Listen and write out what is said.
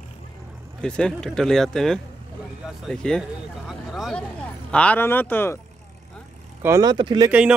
फिर से ट्रैक्टर ले जाते हैं। देखिए आ रहा ना तो कहना तो फिर लेके आई ना।